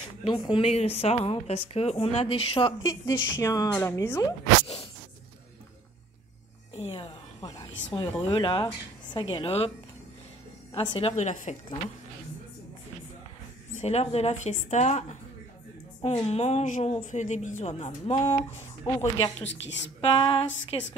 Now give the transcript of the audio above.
Donc on met ça, hein, parce qu'on a des chats et des chiens à la maison. Et voilà, ils sont heureux là, ça galope. Ah, c'est l'heure de la fête là. C'est l'heure de la fiesta. On mange, on fait des bisous à maman, on regarde tout ce qui se passe. Qu'est-ce que